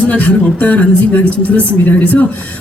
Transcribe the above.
다름없다라는 생각이 좀 들었습니다. 그래서.